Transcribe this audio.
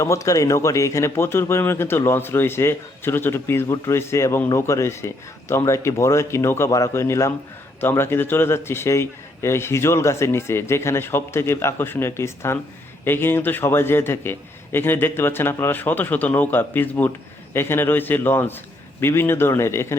চমৎকার এই নৌকাটি, এখানে প্রচুর পরিমাণে কিন্তু লঞ্চ রয়েছে, ছোট ছোট পিসবোট রয়েছে এবং নৌকা রয়েছে। তো আমরা একটি বড় একটি নৌকা ভাড়া করে নিলাম। তো আমরা কিন্তু চলে যাচ্ছি সেই হিজল গাছের নিচে, যেখানে সব থেকে আকর্ষণীয় একটি স্থান। এখানে কিন্তু সবাই যেয়ে থাকে। এখানে দেখতে পাচ্ছেন আপনারা শত শত নৌকা, পিসবোট, এখানে রয়েছে লঞ্চ বিভিন্ন ধরনের। এখানে।